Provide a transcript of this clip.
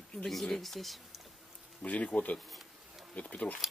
Базилик здесь. Базилик вот этот. Это петрушка.